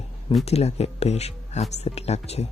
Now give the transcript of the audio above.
মিথিলাকে বেশ আপসেট লাগছে।